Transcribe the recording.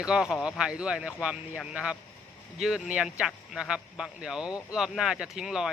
ก็ขออภัยด้วยในความเนียนนะครับ ยืดเนียนจัดนะครับบางเดี๋ยวรอบหน้าจะทิ้งรอย